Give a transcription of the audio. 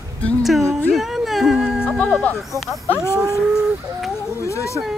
도연아. 아빠 봐봐. 아빠? 있어, 있어. 있어, 있어.